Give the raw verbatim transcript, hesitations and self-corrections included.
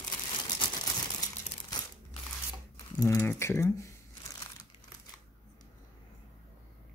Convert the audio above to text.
Okay.